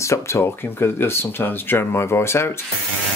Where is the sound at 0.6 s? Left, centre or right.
Left.